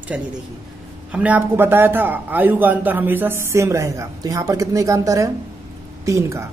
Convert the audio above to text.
चलिए देखिए, हमने आपको बताया था आयु का अंतर हमेशा सेम रहेगा, तो यहाँ पर कितने का अंतर है, 3 का।